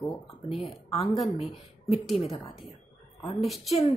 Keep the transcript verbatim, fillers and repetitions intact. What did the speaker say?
को अपने आंगन में मिट्टी में दबा दिया और निश्चिंत।